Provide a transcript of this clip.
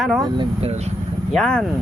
Ano? Yan.